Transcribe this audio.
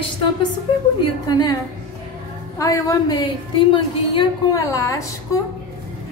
Estampa super bonita, né? Ai, eu amei. Tem manguinha com elástico.